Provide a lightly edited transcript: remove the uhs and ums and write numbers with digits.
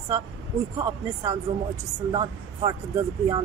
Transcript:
Uyku apne sendromu açısından farkındalık uyandırmak.